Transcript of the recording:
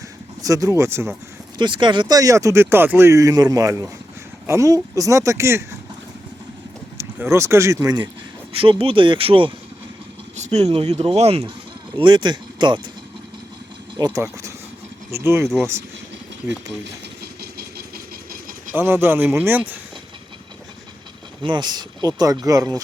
Це друга ціна. Хтось каже, та я туди тат лию і нормально. А ну, знатоки, розкажіть мені, що буде, якщо в спільну гідрованну лити тат? Отак от. Жду від вас відповіді. А на даний момент у нас отак гарно.